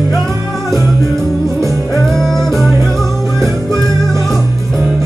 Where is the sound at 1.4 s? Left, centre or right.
Right.